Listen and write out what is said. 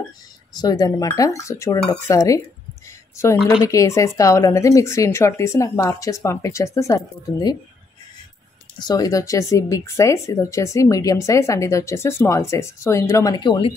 So ఇదన్నమాట. So చూడండి ఒకసారి. సో ఇందులో మీకు ఏ సైజ్ కావాలనేది మీకు స్క్రీన్ షాట్ తీసి నాకు మార్క్ చేసి పంపించేస్తే సరిపోతుంది. సో ఇది వచ్చేసి బిగ్ సైజ్, ఇది వచ్చేసి medium size and ఇది వచ్చేసి small size. So ఇందులో మనకి ఓన్లీ